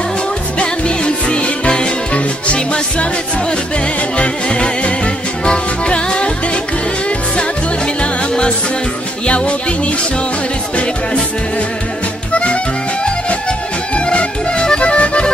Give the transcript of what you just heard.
Nu-ți bea mințile și măsoară-ți vorbele, ca decât să adormi la masă, ia-o binișor spre casă.